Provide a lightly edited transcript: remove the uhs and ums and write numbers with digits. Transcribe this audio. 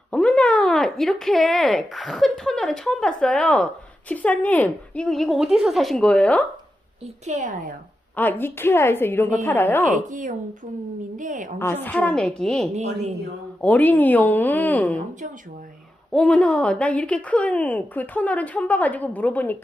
어머나, 이렇게 큰 터널은 처음 봤어요. 집사님, 이거 어디서 사신 거예요? 이케아요. 아, 이케아에서 이런 걸 네, 팔아요? 애기 용품인데 엄청 아, 사람 애기? 네, 어린이용. 어린이용. 네, 엄청 좋아해요. 어머나, 나 이렇게 큰 그 터널은 처음 봐가지고 물어보니까.